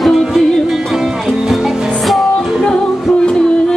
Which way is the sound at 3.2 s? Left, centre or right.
Centre.